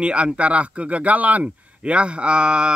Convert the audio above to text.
Ini antara kegagalan ya.